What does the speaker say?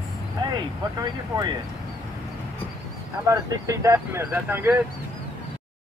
Hey, what can we get for you? How about a 6-piece Happy Meal? Does that sound good?